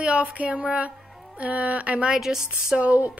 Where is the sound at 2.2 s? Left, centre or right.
Centre.